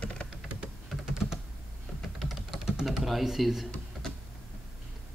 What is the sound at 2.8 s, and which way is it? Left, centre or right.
Speech, centre.